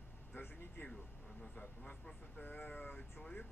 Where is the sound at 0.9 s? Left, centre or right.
Centre.